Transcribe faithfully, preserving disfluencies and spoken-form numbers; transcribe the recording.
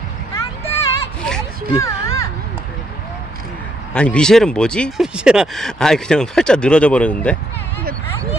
안 돼! 미... 아니, 미셸은 뭐지? 미셸, 아니 그냥 팔자 늘어져 버렸는데.